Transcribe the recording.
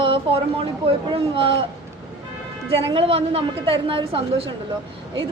Forum മാളിൽ പോയപ്പോഴും ജനങ്ങൾ വന്ന് നമുക്ക് തരുന്ന ഒരു സന്തോഷമുണ്ടല്ലോ. ഇത്.